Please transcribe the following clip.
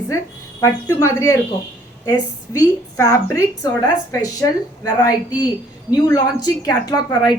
பட்டு மாதிரியே இருக்கும். SV ஃபேப்ரிக்ஸோட special variety, new launching catalogue variety.